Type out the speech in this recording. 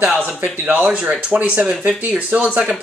$1,050. You're at $2,750. You're still in second